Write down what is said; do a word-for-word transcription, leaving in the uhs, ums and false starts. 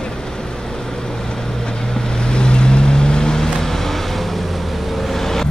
(no speech)